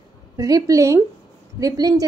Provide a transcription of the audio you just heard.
Rippling. Rippling.